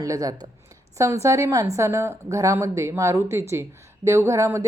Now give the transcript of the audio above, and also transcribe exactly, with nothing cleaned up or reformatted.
जातं. संसारी माणसानं घरामध्ये मारुतीची देवघरामध्ये.